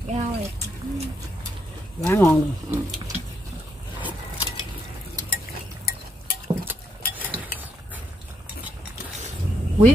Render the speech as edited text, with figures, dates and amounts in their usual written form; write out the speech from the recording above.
Rồi. Quá ngon luôn. Quý.